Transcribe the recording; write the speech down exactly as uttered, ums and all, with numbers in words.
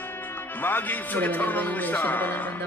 마귀 입속에 털어놓는 것이다.